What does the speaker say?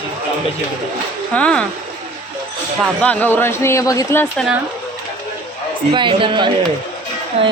हां बाबा, गौरांशने हे बघितलं असतं ना, स्पायडरमॅन.